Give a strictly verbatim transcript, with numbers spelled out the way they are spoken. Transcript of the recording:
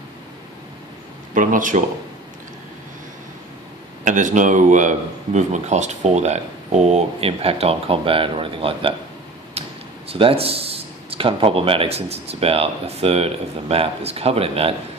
But I'm not sure. And there's no uh, movement cost for that or impact on combat or anything like that. So that's it's kind of problematic since it's about a third of the map is covered in that.